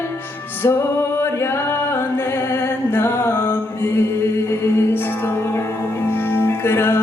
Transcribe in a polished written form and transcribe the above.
Зоряне намисто.